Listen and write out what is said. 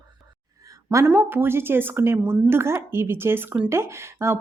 మనము పూజ చేసుకునే ముందుగా ఇవి చేసుకుంటే.